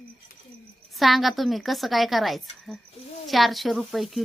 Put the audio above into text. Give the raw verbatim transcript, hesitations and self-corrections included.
सांगा तुम्ही कसं काय करायचं? चारशे रुपये किलो.